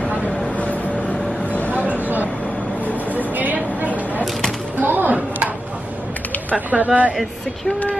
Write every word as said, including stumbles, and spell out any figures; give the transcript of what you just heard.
Baklava is secure.